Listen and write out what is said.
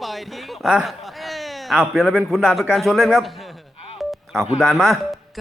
ปล่อยทิ้ง อ่ะ เอ๊ะ อ้าวเปลี่ยนมาเป็นขุนด่านเป็นการชนเล่นครับ อ้าวขุนด่านมา